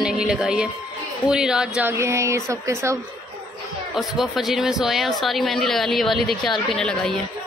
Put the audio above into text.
नहीं लगाई है। पूरी रात जागे हैं ये सब के सब और सुबह फजीर में सोए हैं और सारी मेहंदी लगा ली। ये वाली देखिए आलपी ने लगाई है।